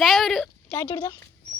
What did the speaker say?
ഒരു ടാറ്റ കൊടുത്താ.